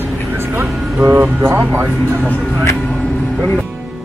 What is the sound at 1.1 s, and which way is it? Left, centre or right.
Speech, right.